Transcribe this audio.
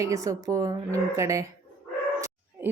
ಸೊಪ್ಪು ನಿಮ್ಮ ಕಡೆ?